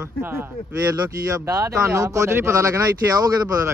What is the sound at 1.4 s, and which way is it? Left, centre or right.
Speech, centre.